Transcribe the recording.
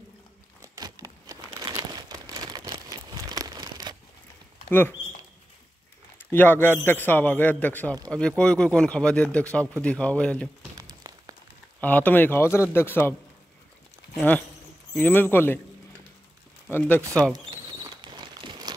लो ये आ गया अध्यक्ष साहब, आ गए अध्यक्ष साहब। अब ये कोई कोई कौन खबर दे, अध्यक्ष साहब खुद ही खाओ लो, हाथ में ही खाओ सर अध्यक्ष साहब। हाँ ये मैं भी खोले अध्यक्ष साहब।